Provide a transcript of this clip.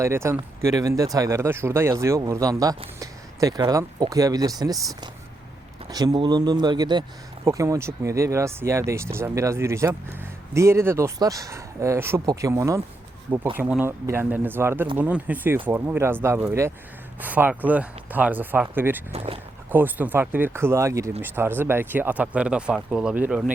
Ayrıca görevin detayları da şurada yazıyor. Buradan da tekrardan okuyabilirsiniz. Şimdi bu bulunduğum bölgede Pokemon çıkmıyor diye biraz yer değiştireceğim. Biraz yürüyeceğim. Diğeri de dostlar şu Pokemon'un, bu Pokemon'u bilenleriniz vardır. Bunun Hisui formu biraz daha böyle farklı tarzı, farklı bir kostüm, farklı bir kılığa girilmiş tarzı. Belki atakları da farklı olabilir. Örnek